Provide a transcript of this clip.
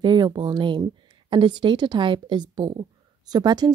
Variable name, and its data type is bool. So button.